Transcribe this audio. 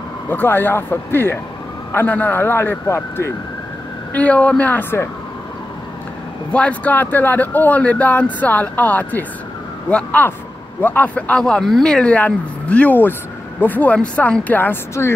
Because yuh haffi pay. And a nuh lollipop ting. Hear wah mi a seh. Vybz Kartel a di only dancehall artist weh haffi have a million views before him song can stream.